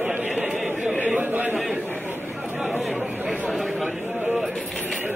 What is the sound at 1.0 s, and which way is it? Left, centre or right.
Chatter, right.